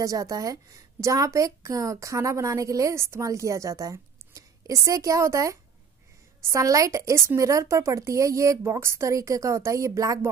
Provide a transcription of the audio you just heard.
जाता है, जहाँ पे खाना बनाने के लिए इस्तेमाल किया जाता है। इससे क्या होता है, सनलाइट इस मिरर पर पड़ती है। ये एक बॉक्स तरीके का होता है, ये ब्लैक।